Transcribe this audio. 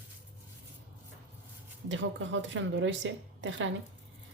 দেখো কত সুন্দর হয়েছে, দেখরানি।